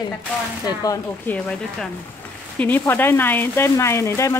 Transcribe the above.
ตรกร เกษตรกรโอเคไว้ด้วยกัน ทีนี้พอได้ในเนี่ยได้มา